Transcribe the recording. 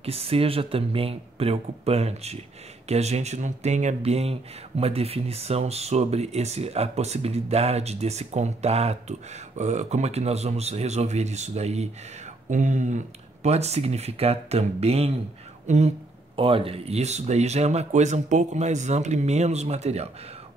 Que seja também preocupante, que a gente não tenha bem uma definição sobre a possibilidade desse contato, como é que nós vamos resolver isso daí. Pode significar também olha, isso daí já é uma coisa um pouco mais ampla e menos material.